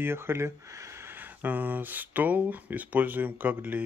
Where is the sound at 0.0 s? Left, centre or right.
Centre.